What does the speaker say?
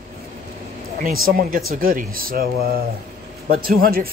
I mean, someone gets a goodie, so, but 200.